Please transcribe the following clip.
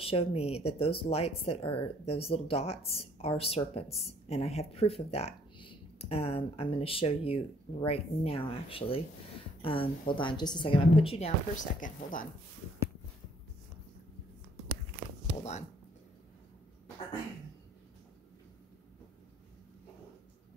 Showed me that those lights that are those little dots are serpents, and I have proof of that. I'm going to show you right now, actually. Hold on just a second. I'm going to put you down for a second. Hold on. Hold on.